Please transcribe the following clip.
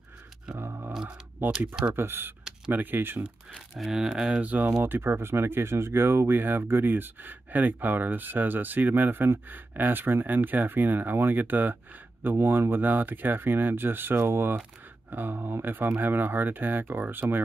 Multi-purpose medication. And as multi-purpose medications go, we have Goody's headache powder. This has acetaminophen, aspirin, and caffeine in it. I want to get the one without the caffeine in it, just so if I'm having a heart attack or somebody